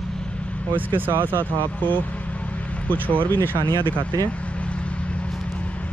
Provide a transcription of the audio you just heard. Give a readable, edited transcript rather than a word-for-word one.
और इसके साथ साथ आपको कुछ और भी निशानियाँ दिखाते हैं।